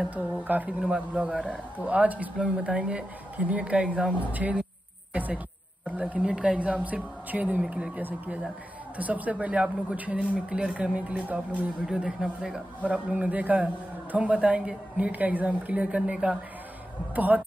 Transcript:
तो काफ़ी दिनों बाद ब्लॉग आ रहा है। तो आज इस ब्लॉग में बताएंगे कि नीट का एग्ज़ाम 6 दिन कैसे किया, मतलब कि नीट का एग्ज़ाम सिर्फ 6 दिन में क्लियर कैसे किया जाए। तो सबसे पहले आप लोग को 6 दिन में क्लियर करने के लिए तो आप लोग को ये वीडियो देखना पड़ेगा, और आप लोगों ने देखा है तो हम बताएंगे नीट का एग्ज़ाम क्लियर करने का बहुत।